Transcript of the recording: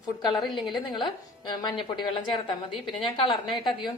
Food colour ഇല്ലെങ്കിൽ നിങ്ങൾ മഞ്ഞപ്പൊടി വെള്ളം ചേർത്താൽ മതി. പിന്നെ ഞാൻ കളറിനായിട്ട് അധികം